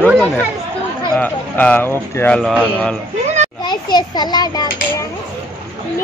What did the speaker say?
બરોબર ને? હા, ઓકે, હાલો હાલો હાલો. गाइस, ये सलाद आ गया है।